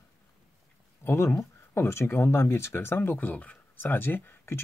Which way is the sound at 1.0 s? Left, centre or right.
Left.